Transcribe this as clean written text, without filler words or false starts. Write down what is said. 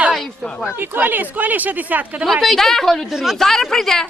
І все, хватить. І Колі, з Колі ще десятка, давай. Ну то йди Колю дери. Зараз прийде.